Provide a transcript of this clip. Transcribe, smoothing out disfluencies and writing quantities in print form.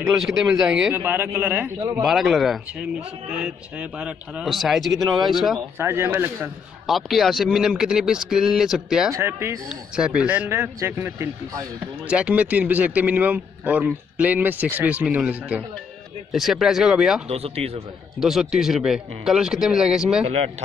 Colours कितने मिल जाएंगे? 12 colour है। 12 कलर है। 6 मिल सकते हैं, 6, 12, 18। और साइज कितना होगा इसका? Size M L XL. आपके यहाँ से मिनिमम कितने पीस ले सकते हैं? 6 piece. 6 piece. Plane में, चेक में 3 पीस। चेक में 3 पीस सकते हैं मिनिमम, और प्लेन में 6 पीस मिनिमम ले सकते हैं। इसका प्राइस क्या होगा भैया? 230 रुपये। 230 रुपये। कलर्स कितने मिल जाएंगे इसमें? कलर।